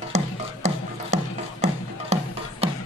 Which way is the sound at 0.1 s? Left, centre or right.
Centre.